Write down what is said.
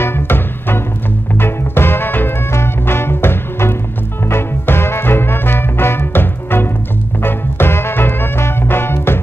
(no speech)